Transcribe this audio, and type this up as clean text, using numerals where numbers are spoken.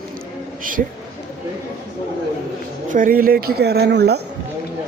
ഫെറിയിലേക്ക് കയറാനുള്ള.